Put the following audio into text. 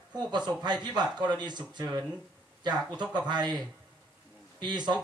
ผู้ประสบภัยพิบัติกรณีฉุกเฉินจากอุทกภัย ปี